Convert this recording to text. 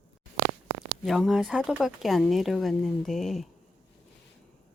영하 4도밖에 안 내려갔는데.